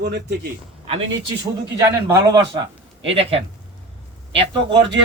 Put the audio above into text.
বোনের থেকে আমি নিচ্ছি শুধু কি জানেন, ভালোবাসা। এই দেখেন এত গর্জিয়াস।